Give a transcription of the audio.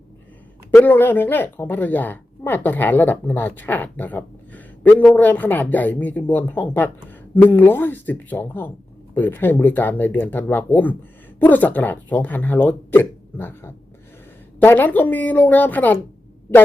เป็นโรงแรมแห่งแรกของพัทยามาตรฐานระดับนานาชาตินะครับ เป็นโรงแรมขนาดใหญ่มีจำนวนห้องพัก 112 ห้อง เปิดให้บริการในเดือนธันวาคม พุทธศักราช 2507 นะครับ จากนั้นก็มีโรงแรมขนาด